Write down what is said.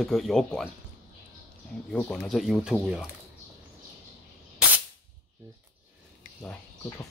这个油管，油管的这 YouTube 呀，来，阁较。